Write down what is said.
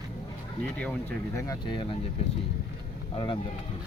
నీట్గా ఉంచే విధంగా చేయాలని చెప్పేసి అడగడం జరుగుతుంది.